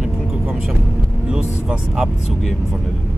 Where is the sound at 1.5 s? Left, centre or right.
Centre.